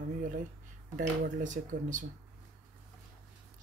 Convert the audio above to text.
हामी यसलाई डाइवर्टलाई चेक गर्नेछौँ।